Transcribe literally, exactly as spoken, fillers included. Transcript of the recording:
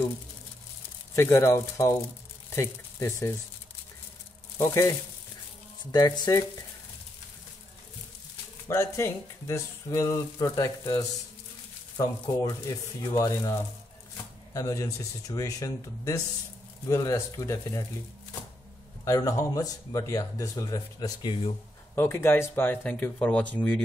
Figure out how thick this is. Okay, so that's it. But I think this will protect us from cold if you are in a emergency situation. So this will rescue definitely. I don't know how much, but yeah, this will rescue you. Okay guys, bye. Thank you for watching video.